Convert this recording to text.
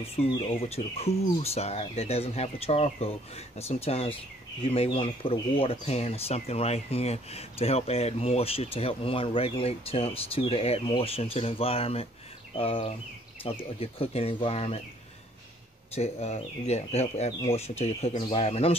Food over to the cool side that doesn't have the charcoal. And sometimes you may want to put a water pan or something right here to help add moisture, to help one regulate temps, two to add moisture into the environment of your cooking environment, to help add moisture to your cooking environment. I'm